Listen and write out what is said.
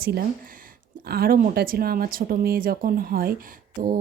ছিলাম, আরও মোটা ছিলাম আমার ছোটো মেয়ে যখন হয় তো।